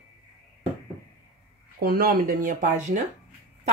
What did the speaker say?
Com o nome da minha página.